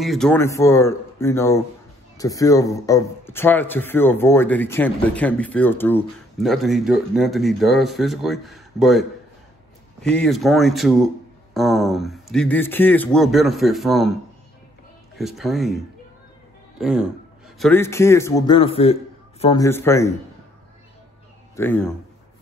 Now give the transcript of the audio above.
He's doing it for, you know, to try to fill a void that can't be filled through nothing he does physically, but he is going to, these kids will benefit from his pain. Damn. So these kids will benefit from his pain. Damn.